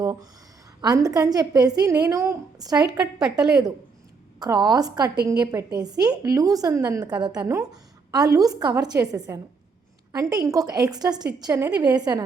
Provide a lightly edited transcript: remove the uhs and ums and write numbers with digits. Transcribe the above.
అందుకని చెప్పేసి నేను స్ట్రైట్ కట్ పెట్టలేదు, క్రాస్ కటింగే పెట్టేసి లూజ్ ఉందంది కదా తను, ఆ లూజ్ కవర్ చేసేసాను. అంటే ఇంకొక ఎక్స్ట్రా స్టిచ్ అనేది వేసాను.